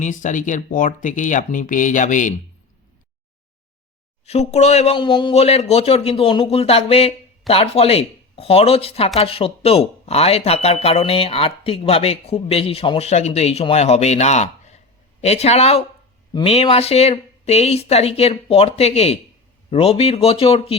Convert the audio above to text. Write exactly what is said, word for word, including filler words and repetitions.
উনিশ তারিখের পর থেকেই আপনি পেয়ে যাবেন। শুক্র এবং মঙ্গলের গোচর কিন্তু অনুকূল থাকবে, তার ফলে খরচ থাকার সত্ত্বেও আয় থাকার কারণে আর্থিকভাবে খুব বেশি সমস্যা কিন্তু এই সময় হবে না। এছাড়াও মে মাসের তেইশ তারিখের পর থেকে রবির গোচর কি।